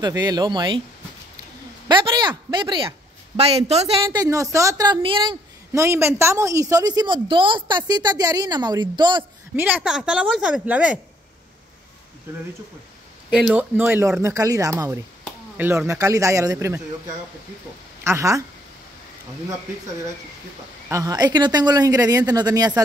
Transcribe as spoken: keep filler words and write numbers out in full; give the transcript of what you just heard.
Sí, el lomo ahí. Vaya para allá, vaya para allá. Vaya, entonces, gente, nosotras, miren, nos inventamos y solo hicimos dos tacitas de harina, Mauri, dos. Mira, hasta, hasta la bolsa, ¿ves? ¿La ves? ¿Y qué le he dicho, pues? El, no, el horno es calidad, Mauri. El horno es calidad, ya lo desprime. Yo que haga poquito. Ajá. Haz una pizza, hubiera hecho chiquita. Ajá, es que no tengo los ingredientes, no tenía sal.